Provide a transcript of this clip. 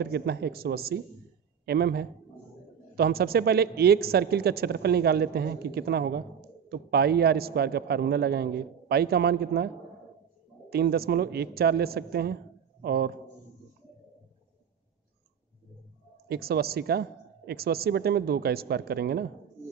कितना है, 180 mm है। तो हम सबसे पहले एक सर्किल का क्षेत्रफल निकाल लेते हैं कि कितना होगा। तो पाई are square का फार्मूला लगाएंगे। पाई का मान कितना है, 3.14 ले सकते हैं, और 180 का 180 बटे में 2 का स्क्वायर करेंगे ना।